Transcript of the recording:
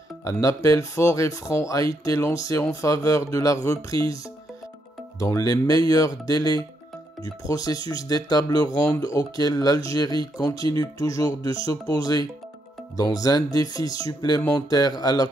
Un appel fort et franc a été lancé en faveur de la reprise dans les meilleurs délais du processus des tables rondes auquel l'Algérie continue toujours de s'opposer, dans un défi supplémentaire à la